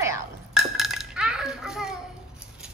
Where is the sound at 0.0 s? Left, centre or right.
Centre.